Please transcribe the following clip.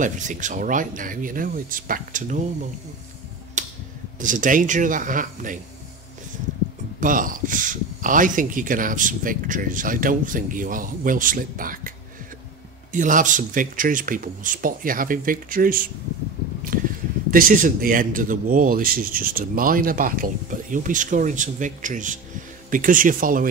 Everything's all right now, you know, it's back to normal. There's a danger of that happening. But I think you're going to have some victories. I don't think you will slip back. You'll have some victories. People will spot you having victories. This isn't the end of the war. This is just a minor battle, but you'll be scoring some victories because you're following.